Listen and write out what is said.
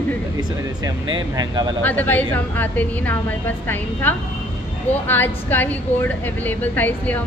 इस वजह से हमने महंगा वाला ऑफर ले लिया। अदरवाइज हम आते नहीं ना, हमारे पास टाइम था। वो आज का ही कोड अवेलेबल था, इसलिए हम।